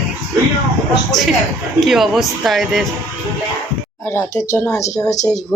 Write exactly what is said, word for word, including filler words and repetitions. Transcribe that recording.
কি অবস্থা এদের। আর রাতের জন্য আজকে হয়েছে এই।